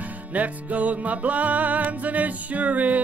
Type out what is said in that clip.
Next goes my blinds, and it sure